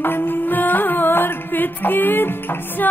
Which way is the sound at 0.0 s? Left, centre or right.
Left.